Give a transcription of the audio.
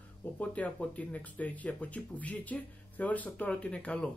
Οπότε από την εξωτερική, από εκεί που βγήκε, θεώρησα τώρα ότι είναι καλό.